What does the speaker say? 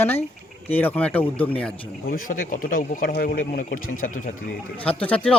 জানাই যে এরকম একটা উদ্যোগ নেওয়ার জন্য। ভবিষ্যতে কতটা উপকার হয় বলে মনে করছেন ছাত্রছাত্রীদের? ছাত্রছাত্রীরা।